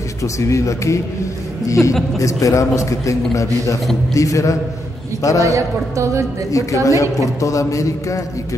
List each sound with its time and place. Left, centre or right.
0.2 s a man's voice: left
5.4 s a woman's voice: right
6.5 s a man's voice: left